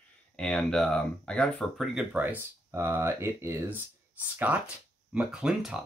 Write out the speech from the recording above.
And I got it for a pretty good price. It is Scott McClintock.